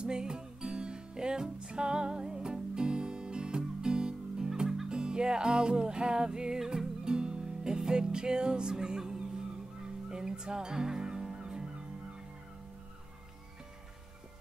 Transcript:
Me in time. Yeah, I will have you if it kills me in time.